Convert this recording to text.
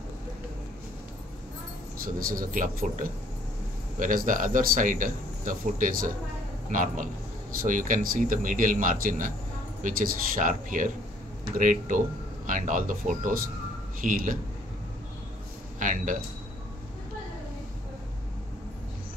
So this is a club foot, whereas the other side the foot is normal. So you can see the medial margin, which is sharp here, great toe and all the photos, heel and.